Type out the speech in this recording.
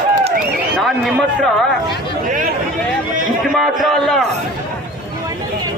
ನಾನು ನಿಮ್ಮ ಹತ್ರ ಇಷ್ಟು ಮಾತ್ರ ಅಲ್ಲ.